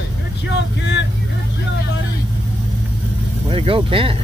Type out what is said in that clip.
Good show, Kent. Good show, buddy. Way to go, Kent.